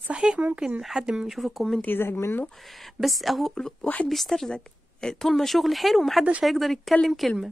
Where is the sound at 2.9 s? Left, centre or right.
Centre.